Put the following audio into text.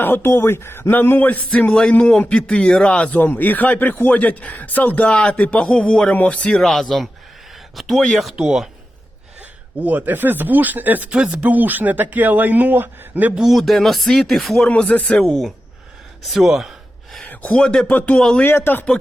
Готовий на ноль з цим лайном піти разом. І хай приходять солдати, поговоримо всі разом. Хто є хто. От, ФСБушне таке лайно не буде носити форму ЗСУ. Все. Ходить по туалетах, по